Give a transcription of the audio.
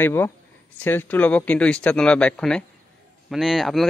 আহিব, চেল্ফটো ল'ব কিন্তু ষ্টাৰ্ট নলয় বাইকখনে। মানে আপোনালোকে।